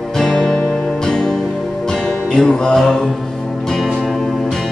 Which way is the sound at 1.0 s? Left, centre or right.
Centre.